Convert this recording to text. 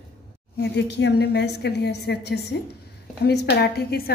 ये देखिए हमने मैश कर लिया इसे अच्छे से। हम इस पराठे के साथ।